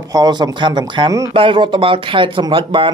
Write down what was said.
ផលសំខាន់ៗដែលរដ្ឋបាលខេត្តសម្រេចបាន។